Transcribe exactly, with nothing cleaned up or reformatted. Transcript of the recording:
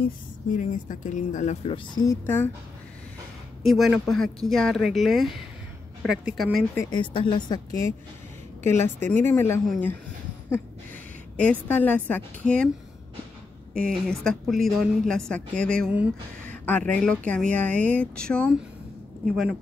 Miren esta, qué linda la florcita. Y bueno, pues aquí ya arreglé prácticamente. Estas las saqué, que las te, mírenme las uñas. Esta la saqué, eh, estas pulidonis las saqué de un arreglo que había hecho. Y bueno,